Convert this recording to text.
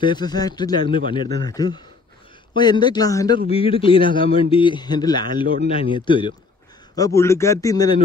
Paper ഫാക്ടറിയിലായിരുന്നു പണിയെടുത്തത്. അപ്പോൾ എന്റെ വീട് ക്ലീൻ ആക്കാൻ വേണ്ടി എന്റെ ലാൻഡ് ലോഡിന്റെ അനിയത്ത് വരും. അപ്പോൾ പുള്ളിക്കാരത്തി ഇന്നലെ.